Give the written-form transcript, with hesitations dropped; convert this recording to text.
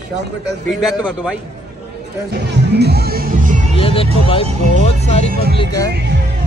शाम को test feedback तो कर दो भाई। ये देखो भाई बहुत सारी पब्लिक है।